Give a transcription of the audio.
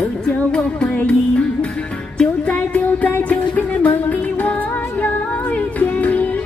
又叫我回忆。就在秋天的梦里，我又遇见你。